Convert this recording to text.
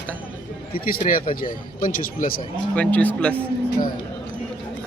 ती तिसरी आता जी आहे, 25 प्लस आहे. 25 प्लस. हा.